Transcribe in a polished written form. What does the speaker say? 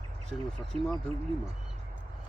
Sygnał Fatima był Lima.